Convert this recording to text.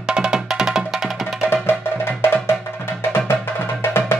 (no speech)